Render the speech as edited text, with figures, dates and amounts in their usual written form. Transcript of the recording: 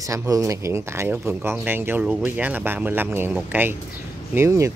Sam hương này hiện tại ở vườn con đang giao lưu với giá là 35.000 một cây. Nếu như